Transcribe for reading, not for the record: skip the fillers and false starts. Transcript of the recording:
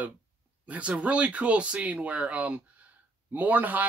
It's a really cool scene where Mornheim